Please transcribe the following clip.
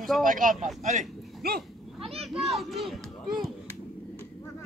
C'est pas grave, Matt. Allez. Go. Allez, go.